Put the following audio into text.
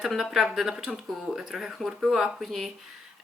Tam naprawdę na początku trochę chmur było, a później